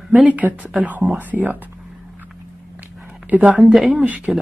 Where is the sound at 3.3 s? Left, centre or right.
Right.